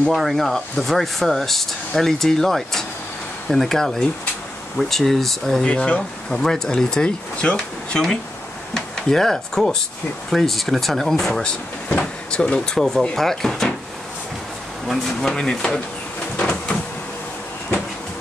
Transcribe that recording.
Wiring up the very first LED light in the galley, which is a red LED. Show me. Yeah, of course. Please, he's going to turn it on for us. It's got a little 12-volt pack. One minute.